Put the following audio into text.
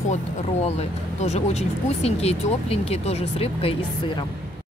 Хот-роллы. Тоже очень вкусненькие, тепленькие, тоже с рыбкой и с сыром.